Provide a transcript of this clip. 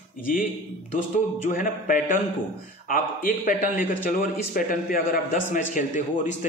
ये दोस्तों जो है ना पैटर्न को आप एक पैटर्न लेकर चलो और इस पैटर्न पे अगर आप 10 मैच खेलते हो और इस